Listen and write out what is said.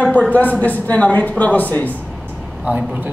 A importância desse treinamento para vocês? A importância.